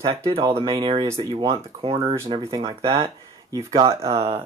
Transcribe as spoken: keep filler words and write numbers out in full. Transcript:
Protected, all the main areas that you want, the corners and everything like that. You've got uh,